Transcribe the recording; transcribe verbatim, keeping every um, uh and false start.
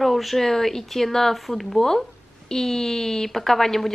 Уже идти на футбол, и пока Ваня будет